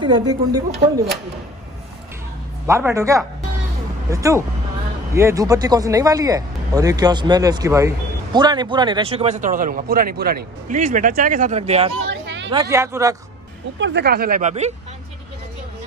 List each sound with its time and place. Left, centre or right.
0.0 s speech: centre
2.6 s speech: centre
12.1 s a sound: right
12.4 s speech: centre
13.7 s speech: right